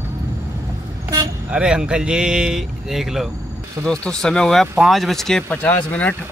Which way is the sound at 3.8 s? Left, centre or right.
Centre.